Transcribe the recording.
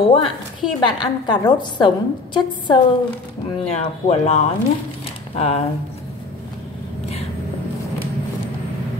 Khi bạn ăn cà rốt sống, chất xơ của nó nhé.